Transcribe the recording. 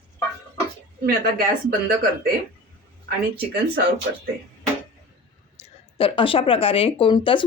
मी आता गॅस बंद करते आणि चिकन सर्व करते. तर अशा प्रकारे कोणतंच.